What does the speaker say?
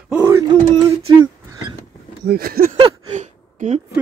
Ay, no manches. Qué.